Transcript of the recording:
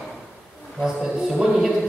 Власне, сьогодні є